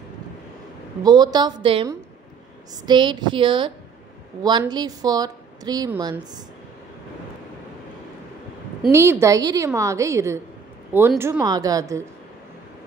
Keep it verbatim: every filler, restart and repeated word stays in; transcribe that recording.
Both of them stayed here only for three months. நீ தைரியமாக இரு, ஒன்றும் ஆகாது.